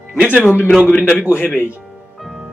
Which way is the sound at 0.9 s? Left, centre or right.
Left.